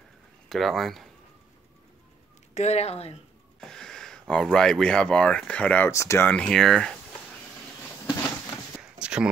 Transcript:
Good outline? Good outline. All right, we have our cutouts done here. It's coming